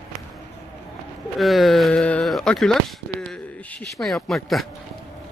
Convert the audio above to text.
Aküler şişme yapmakta.